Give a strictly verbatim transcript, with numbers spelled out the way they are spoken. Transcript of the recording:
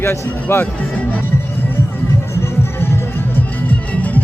Gerçek bak.